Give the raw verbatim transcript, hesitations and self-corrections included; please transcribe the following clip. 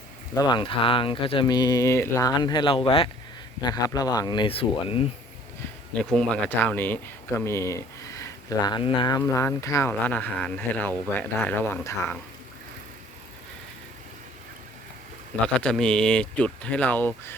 ระหว่างทางก็จะมีร้านให้เราแวะ นะครับ ระหว่างในสวน ในคุ้งบางกระเจ้านี้ก็มี ร้านน้ำร้านข้าวร้านอาหารให้เราแวะได้ระหว่างทาง แล้วก็จะมีจุดให้เรา